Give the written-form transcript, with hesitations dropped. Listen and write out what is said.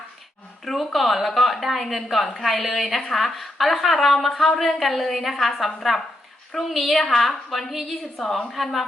รู้ก่อนแล้วก็ได้เงินก่อนใครเลยนะคะ เอาละค่ะเรามาเข้าเรื่องกันเลยนะคะสำหรับพรุ่งนี้นะคะ วันที่ 22 ธันวา